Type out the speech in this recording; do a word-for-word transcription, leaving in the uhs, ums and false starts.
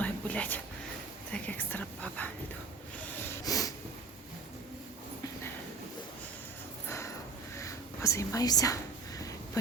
Ноги болять, так як стара баба. Йду. Позаймаюся.